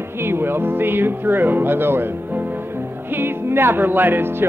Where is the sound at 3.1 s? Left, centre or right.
Right.